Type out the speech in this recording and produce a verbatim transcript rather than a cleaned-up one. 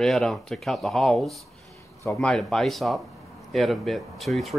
Router to cut the holes. So I've made a base up out of about two, three.